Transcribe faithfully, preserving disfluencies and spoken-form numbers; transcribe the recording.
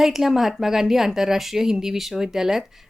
इथल्या महात्मा गांधी आंतरराष्ट्रीय हिंदी विश्वविद्यालयात.